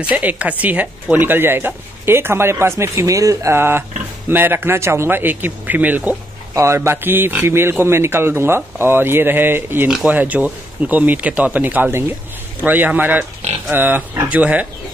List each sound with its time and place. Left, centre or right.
0.1 s a man's voice: right
3.1 s speech: right
3.5 s a man's voice: right
6.5 s a man's voice: right